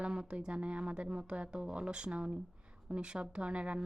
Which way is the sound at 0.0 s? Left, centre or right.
Centre.